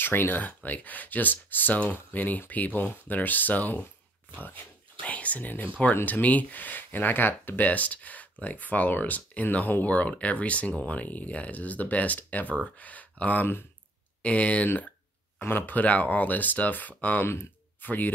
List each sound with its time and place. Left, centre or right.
0.0 s speech: left
5.0 s speech: left
14.2 s speech: centre